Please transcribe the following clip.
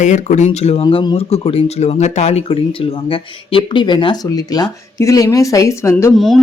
Coir கொடின்னு சொல்லுவாங்க, முறுக்கு கொடின்னு சொல்லுவாங்க, தாலி கொடின்னு சொல்லுவாங்க. எப்படி வேணால் சொல்லிக்கலாம். இதுலேயுமே சைஸ் வந்து 3.